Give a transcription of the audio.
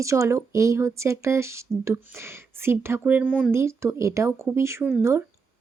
চলো, এই হচ্ছে একটা শিব ঠাকুরের মন্দির, তো এটাও খুবই সুন্দর।